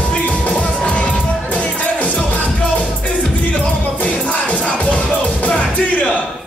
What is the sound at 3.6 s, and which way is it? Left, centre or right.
Music, left.